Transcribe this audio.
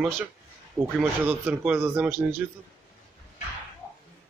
Имаше? Колку имаше до црн појас да земаш нинџицу?